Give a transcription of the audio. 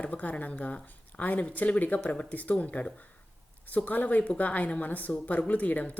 గర్వకారణంగా ఆయన విచ్చలవిడిగా ప్రవర్తిస్తూ ఉంటాడు. సుఖాల వైపుగా ఆయన మనస్సు పరుగులు తీయడంతో.